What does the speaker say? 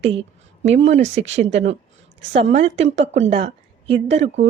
మిమ్మును శిక్షింతును. సమ్మతింపకుండా ఇద్దరు.